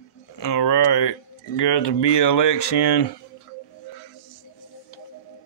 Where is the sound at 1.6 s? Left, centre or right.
Left.